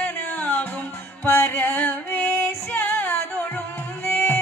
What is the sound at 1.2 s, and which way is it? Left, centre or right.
Music, left.